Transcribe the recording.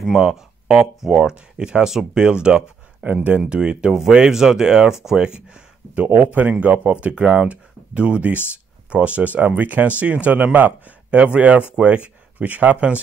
Upward. It has to build up and then do it. The waves of the earthquake, the opening up of the ground, do this process. And we can see into the map every earthquake which happens.